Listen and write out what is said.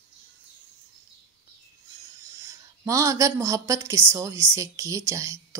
माँ, अगर मोहब्बत के 100 हिस्से किए जाएं तो।